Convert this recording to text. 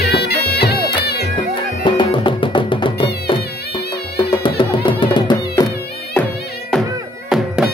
(no speech)